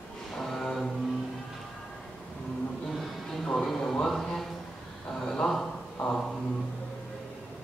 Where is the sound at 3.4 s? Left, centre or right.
Centre.